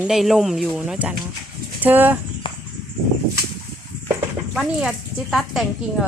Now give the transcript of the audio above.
ได้ร่มอยู่เนาะจ้ะเนาะ เธอ วันนี้จะตัดแต่งกิ่ง